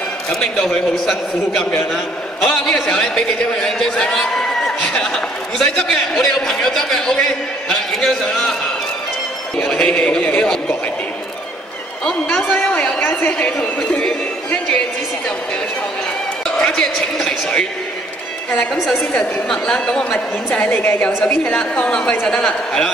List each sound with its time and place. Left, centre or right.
0.4 s a man's voice: centre
9.7 s a man's voice: centre
13.0 s a woman's voice: left
16.4 s a man's voice: centre
19.5 s a man's voice: centre
21.2 s a man's voice: centre